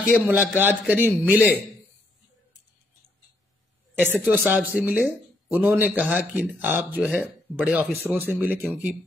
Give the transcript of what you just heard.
के मुलाकात करी, मिले, SHO साहब से मिले। उन्होंने कहा कि आप जो है बड़े ऑफिसरों से मिले, क्योंकि।